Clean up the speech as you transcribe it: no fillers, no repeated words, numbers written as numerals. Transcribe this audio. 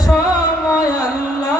সময় আল্লাহ।